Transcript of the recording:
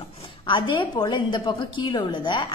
அதே போல இந்த பக்கம் கீழே உள்ளதை.